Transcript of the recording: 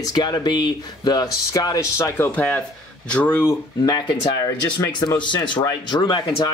It's got to be the Scottish psychopath, Drew McIntyre. It just makes the most sense, right? Drew McIntyre.